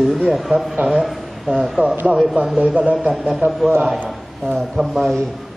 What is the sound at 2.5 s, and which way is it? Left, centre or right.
Speech, right.